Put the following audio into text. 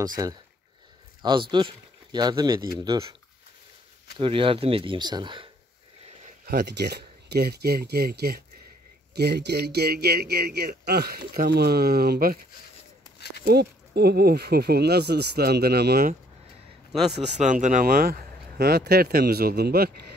Sen. Az dur. Yardım edeyim, dur. Dur, yardım edeyim sana. Hadi gel. Gel gel gel gel. Gel gel gel gel gel gel. Ah tamam bak. Hop hop hop hop. Nasıl ıslandın ama. Nasıl ıslandın ama. Ha, tertemiz oldun bak.